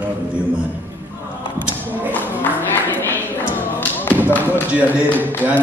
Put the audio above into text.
Proud of you, man. Thank God juu ya Derek, yani.